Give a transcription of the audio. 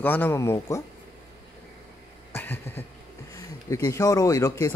이거 하나만 먹을 거야? 이렇게 혀로 이렇게 해서.